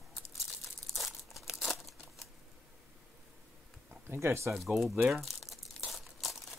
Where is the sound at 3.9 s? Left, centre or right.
Right.